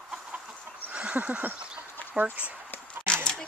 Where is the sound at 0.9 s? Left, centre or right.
Right.